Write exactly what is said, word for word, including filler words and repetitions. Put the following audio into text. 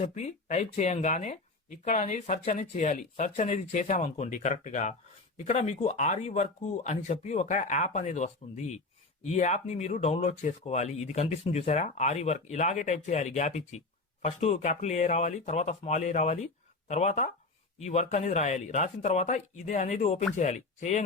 చెప్పి టైప్ చేయంగానే ఇక్కడ అనేది సెర్చ్ అనేది చేయాలి. సెర్చ్ అనేది చేసామనుకోండి కరెక్ట్ గా ఇక్కడ మీకు ఆరి వర్క్ అని చెప్పి ఒక యాప్ అనేది వస్తుంది. ఈ యాప్ ని మీరు డౌన్లోడ్ చేసుకోవాలి. ఇది కనిపిస్తుంది చూసారా, ఆరి వర్క్. ఇలాగే టైప్ చేయాలి గ్యాప్ ఇచ్చి. First capital A రావాలి, తర్వాత స్మాల్ ఏ రావాలి, తర్వాత ఈ వర్క్ అనేది రాయాలి. రాసిన తర్వాత ఇదే అనేది ఓపెన్ చేయాలి. చేయ.